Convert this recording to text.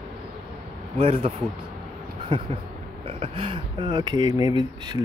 Where is the food? Okay, maybe she.